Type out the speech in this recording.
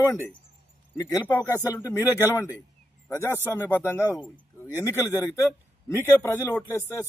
గెలవండి, మీకు గెలుపు అవకాశాలు ఉంటే మీరే గెలవండి. ప్రజాస్వామ్యబద్ధంగా ఎన్నికలు జరిగితే మీకే ప్రజలు ఓట్లేస్తే.